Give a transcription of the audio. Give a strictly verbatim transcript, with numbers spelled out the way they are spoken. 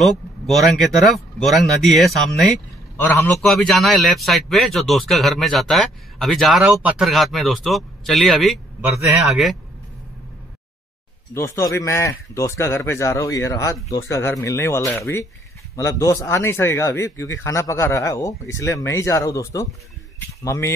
लोग गौरंग के तरफ, गौरंग नदी है सामने ही, और हम लोग को अभी जाना है लेफ्ट साइड पे जो दोस्त का घर में जाता है। अभी जा रहा हूँ पत्थर घाट में दोस्तों, चलिए अभी बढ़ते हैं आगे। दोस्तों अभी मैं दोस्त का घर पे जा रहा हूँ, ये रहा दोस्त का घर, मिलने वाला है अभी, मतलब दोस्त आ नहीं सकेगा अभी क्योंकि खाना पका रहा है वो, इसलिए मैं ही जा रहा हूँ दोस्तों। मम्मी।